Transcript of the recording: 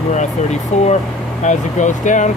We're at 34. As it goes down,